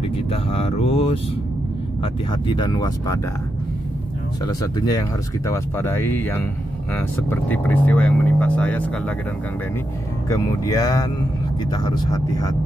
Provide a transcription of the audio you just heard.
Jadi kita harus hati-hati dan waspada. Salah satunya yang harus kita waspadai yang seperti peristiwa yang menimpa saya sekali lagi dan Kang Denny. Kemudian kita harus hati-hati.